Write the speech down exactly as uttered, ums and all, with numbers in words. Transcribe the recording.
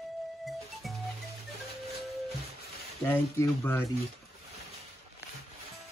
Thank you, buddy.